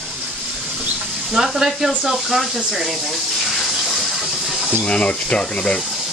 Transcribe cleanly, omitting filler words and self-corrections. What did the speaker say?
Not that I feel self-conscious or anything. I know what you're talking about.